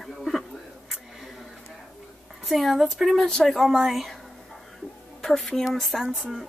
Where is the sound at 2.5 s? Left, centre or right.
Centre.